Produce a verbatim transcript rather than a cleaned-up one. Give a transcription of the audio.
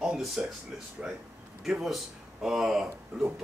On the sex list, right? Give us uh, a little.